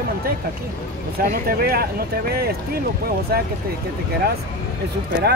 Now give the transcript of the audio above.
Manteca aquí. O sea, no te ve estilo, pues, o sea, que te querás superar.